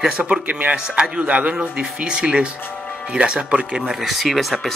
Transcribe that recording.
Gracias porque me has ayudado en los difíciles. Y gracias porque me recibes a pesar.